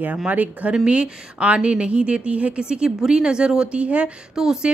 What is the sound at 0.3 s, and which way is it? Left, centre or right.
Speech, right.